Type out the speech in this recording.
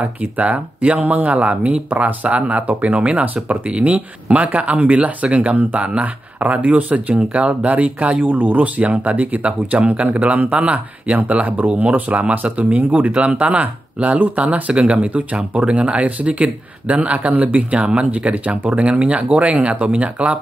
Kita yang mengalami perasaan atau fenomena seperti ini, maka ambillah segenggam tanah radius sejengkal dari kayu lurus yang tadi kita hujamkan ke dalam tanah yang telah berumur selama 1 minggu di dalam tanah. Lalu tanah segenggam itu campur dengan air sedikit dan akan lebih nyaman jika dicampur dengan minyak goreng atau minyak kelapa.